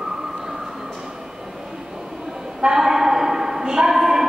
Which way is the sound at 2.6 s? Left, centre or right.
Centre.